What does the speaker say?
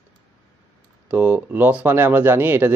তো লস মানে আমরা জানি এটা।